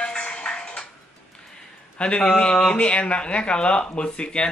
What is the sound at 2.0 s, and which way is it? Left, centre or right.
Speech, left.